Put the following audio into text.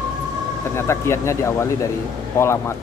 Ternyata kiatnya diawali dari pola makan.